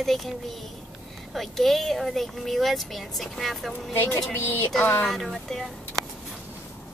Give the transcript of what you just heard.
They can be like gay or they can be lesbians. They can have their own They can religion. be, It doesn't matter what they are.